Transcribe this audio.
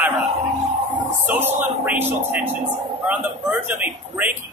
Skyrocketing. Social and racial tensions are on the verge of a breaking